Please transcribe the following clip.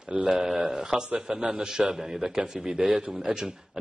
خاصة الفنان الشاب، يعني إذا كان في بداياته، من أجل.